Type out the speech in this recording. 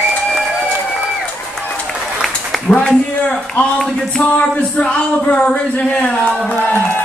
Right here on the guitar, Mr. Oliver. Raise your hand, Oliver.